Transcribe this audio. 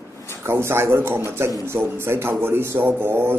夠晒嗰啲礦物質元素，唔使透過啲蔬果。